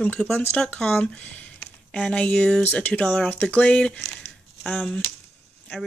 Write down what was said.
From coupons.com, and I use a $2 off the Glade. I